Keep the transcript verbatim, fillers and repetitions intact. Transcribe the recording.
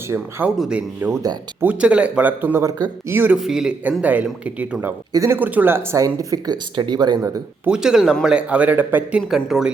How do they know that? പൂച്ചകളെ വളർത്തുന്നവർക്ക് ഈ ഒരു ഫീല് എന്തായാലും കിട്ടിയിട്ടുണ്ടാവും. ഇതിനെക്കുറിച്ചുള്ള സയന്റിഫിക് സ്റ്റഡി പറയുന്നത്, പൂച്ചകൾ നമ്മളെ അവരുടെ പെറ്റിൻ കൺട്രോളിൽ.